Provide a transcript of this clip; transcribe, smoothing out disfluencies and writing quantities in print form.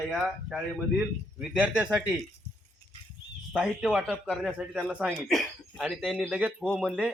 या शाळेमधील विद्यार्थ्यासाठी साहित्य वाटप करण्यासाठी त्यांना सांगितले आणि त्यांनी लगेच हो म्हणले.